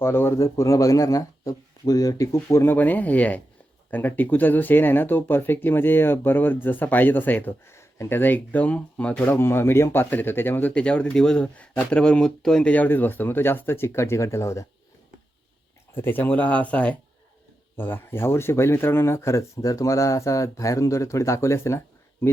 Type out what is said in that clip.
All over जर पूर्ण बघणार ना तर टिकू पूर्णपणे हे आहे, कारण का टिकूचा जो शेण आहे ना तो परफेक्टली म्हणजे बरोबर जसा पाहिजे तसा येतो आणि त्याचा एकदम थोडा मीडियम पातळ येतो. त्याच्यामुळे तो त्याच्यावरती दिवस रात्रभर मुततो आणि त्याच्यावरतीच बसतो, मग तो जास्त चिकट चिकट त्याला होता. तर त्याच्यामुळं हा असा आहे. बघा, ह्या वर्षी बैल मित्रांनो ना खरंच जर तुम्हाला असा बाहेरून जर थोडे दाखवले असते ना. मी.